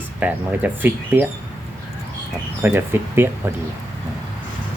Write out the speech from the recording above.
28 มันก็จะฟิตเปี้ย ครับก็จะฟิตเปี้ยพอดีนะ